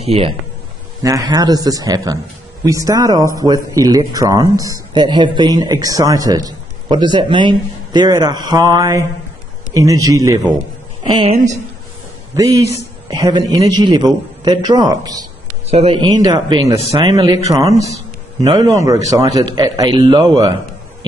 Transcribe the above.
Here. Now, how does this happen? We start off with electrons that have been excited. What does that mean? They're at a high energy level. And these have an energy level that drops. So they end up being the same electrons, no longer excited, at a lower